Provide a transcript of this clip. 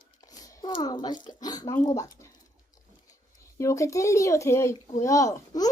와, 맛있게. 망고 맛. 이렇게 젤리로 되어 있고요.